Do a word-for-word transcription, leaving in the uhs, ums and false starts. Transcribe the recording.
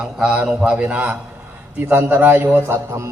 งฆานุภาเวนะ ทิสันตรายโยสัทธัม